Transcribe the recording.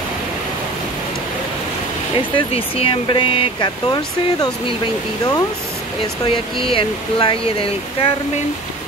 Este es diciembre 14, 2022. Estoy aquí en Playa del Carmen.